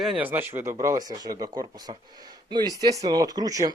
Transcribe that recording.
Значить, ви добралися вже до корпуса. Ну, естественно, откручуємо.